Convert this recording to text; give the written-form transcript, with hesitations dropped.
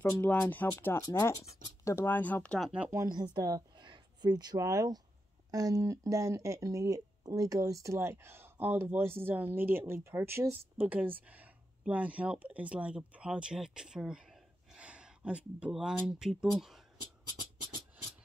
From blindhelp.net. The blindhelp.net one has the free trial, and then it immediately goes to like all the voices are immediately purchased because Blind Help is like a project for us blind people.